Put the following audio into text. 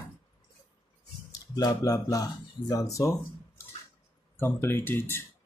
Blah blah blah is also completed.